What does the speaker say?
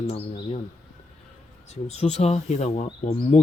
나무냐면 지금 수사해당화 원목.